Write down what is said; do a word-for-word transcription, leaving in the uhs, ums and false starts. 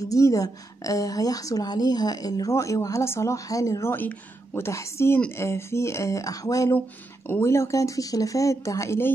جديدة هيحصل عليها الرائي وعلى صلاح حال الرائي وتحسين في أحواله. ولو كانت في خلافات عائلية.